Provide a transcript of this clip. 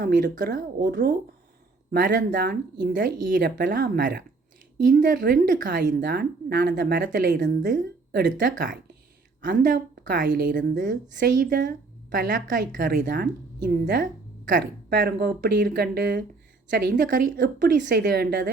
இருக்கிற ஒரு மரம்தான் இந்த ஈரப்பலா மரம். இந்த ரெண்டு காயும் தான் நான் அந்த மரத்தில் இருந்து எடுத்த காய். அந்த காயிலிருந்து செய்த பலாக்காய் கறி தான் இந்த கறி. பாருங்க எப்படி இருக்கண்டு. சரி, இந்த கறி எப்படி செய்துன்றதை.